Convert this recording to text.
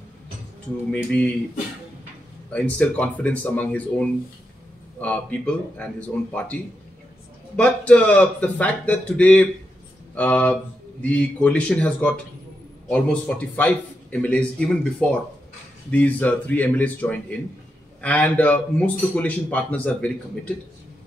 To maybe instill confidence among his own people and his own party. But the fact that today the coalition has got almost 45 MLAs even before these three MLAs joined in, and most of the coalition partners are very committed.